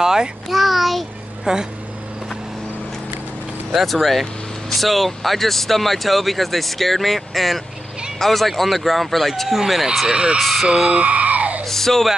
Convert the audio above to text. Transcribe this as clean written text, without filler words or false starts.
Hi. Hi. That's Ray. So I just stubbed my toe because they scared me, and I was like on the ground for like 2 minutes. It hurts so, so bad.